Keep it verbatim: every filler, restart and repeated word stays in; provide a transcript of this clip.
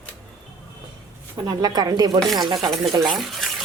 இப்போ நல்லா கரண்டியை போட்டு நல்லா கலந்துக்கலாம்.